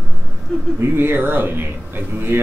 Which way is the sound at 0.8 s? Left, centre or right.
Right.